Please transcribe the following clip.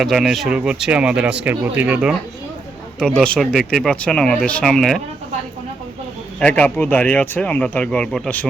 জানিয়ে শুরু করছি আমাদের আজকের প্রতিবেদন। তো দর্শক দেখতেই পাচ্ছেন আমাদের সামনে এক আপু দাঁড়িয়ে আছে, আমরা তার গল্পটা শুনি।